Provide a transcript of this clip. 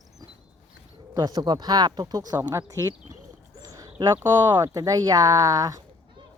ตรวจสุขภาพทุกๆ2 อาทิตย์ แล้วก็จะได้ยา